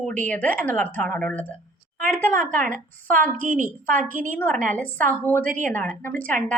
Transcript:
കൂടിയത് എന്നുള്ള അർത്ഥമാണ് അവിടെ ഉള്ളത്. അടുത്ത വാക്കാണ് ഭഗിനി. ഭഗിനി എന്ന് പറഞ്ഞാൽ സഹോദരി എന്നാണ്. നമ്മൾ.